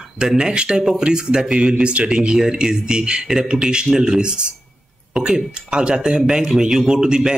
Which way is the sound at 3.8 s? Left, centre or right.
Centre.